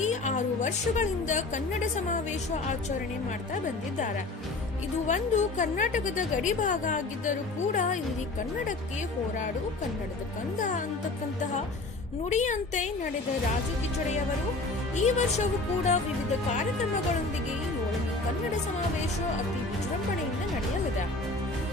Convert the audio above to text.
6 ವರ್ಷಗಳಿಂದ ಕನ್ನಡ ಸಮಾವೇಶ ಆಚರಣೆ ಮಾಡ್ತಾ ಬಂದಿದ್ದಾರೆ. ಇದು ಒಂದು ಕರ್ನಾಟಕದ ಗಡಿ ಭಾಗ ಆಗಿದ್ದರೂ ಕೂಡ ಇಲ್ಲಿ ಕನ್ನಡಕ್ಕೆ ಹೋರಾಡು, ಕನ್ನಡದ ಕಂದ ಅಂತಕ್ಕಂತಹ ನುಡಿಯಂತೆ ನಡೆದ ರಾಜು ಕಿಚಡೆಯವರು ಈ ವರ್ಷವೂ ಕೂಡ ವಿವಿಧ ಕಾರ್ಯಕ್ರಮಗಳೊಂದಿಗೆ 7ನೇ ಕನ್ನಡ ಸಮಾವೇಶ ಅತಿ ವಿಜೃಂಭಣೆಯಿಂದ ನಡೆಯಲಿದೆ.